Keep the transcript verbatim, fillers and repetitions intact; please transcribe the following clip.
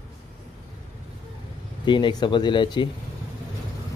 तीन एक सफज इलायची।